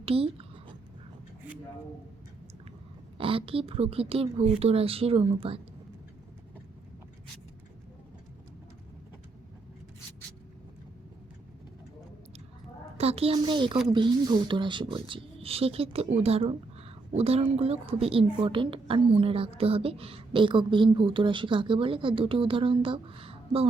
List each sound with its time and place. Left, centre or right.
0.0 s a sound: right
3.2 s a woman's voice: right
13.0 s a woman's voice: right